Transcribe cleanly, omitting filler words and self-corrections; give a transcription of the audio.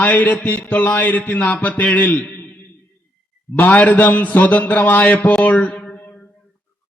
1947-ൽ ഭാരതം സ്വതന്ത്രമായപ്പോൾ.